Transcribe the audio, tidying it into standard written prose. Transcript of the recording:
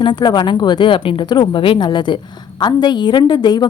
தினத்துல வணங்குவது அப்படின்றது ரொம்பவே நல்லது. அந்த இரண்டு தெய்வ.